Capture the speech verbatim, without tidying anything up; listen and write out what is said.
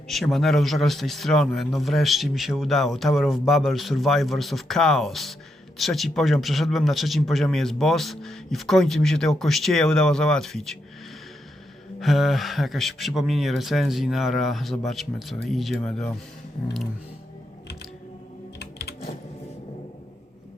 Siemanero, Żagal z tej strony. No wreszcie mi się udało. Tower of Babel, Survivors of Chaos. Trzeci poziom przeszedłem, na trzecim poziomie jest boss i w końcu mi się tego kościeja udało załatwić. E, jakaś przypomnienie recenzji, nara. Zobaczmy co, idziemy do... Mm.